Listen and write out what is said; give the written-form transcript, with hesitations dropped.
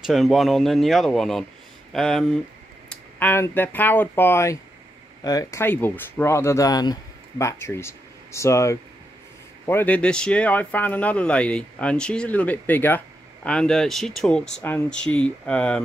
Turn one on, then the other one on. And they're powered by cables rather than batteries. So what I did this year, I found another lady, and she's a little bit bigger, and she talks and she